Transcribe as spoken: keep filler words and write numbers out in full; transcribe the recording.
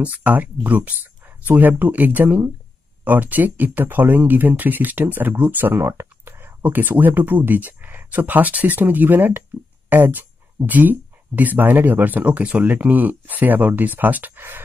Are groups. So we have to examine or check if the following given three systems are groups or not. Okay, so we have to prove these. So first system is given at as G, this binary operation. Okay, so let me say about this first.